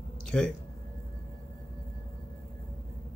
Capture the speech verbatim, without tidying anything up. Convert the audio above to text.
Okay.